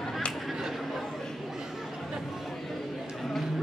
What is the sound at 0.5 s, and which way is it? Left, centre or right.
Chatter, centre.